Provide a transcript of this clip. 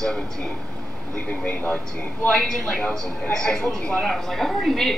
17, leaving May 19, Well, I even like I told him flat out, I was like, I've already made it.